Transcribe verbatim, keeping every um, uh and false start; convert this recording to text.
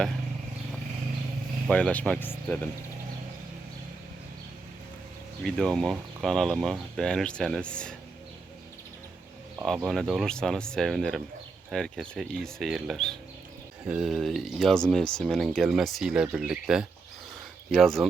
Paylaşmak istedim. Videomu, kanalımı beğenirseniz, abone de olursanız sevinirim. Herkese iyi seyirler. Ee, yaz mevsiminin gelmesiyle birlikte yazın.